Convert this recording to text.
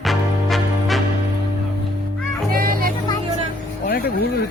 অনেকটা ঘুরবে।